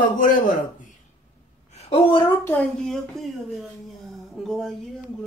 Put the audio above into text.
Abagore baragwira. Ubu rero utangiye kwiyoberanya ngo bagire ngo.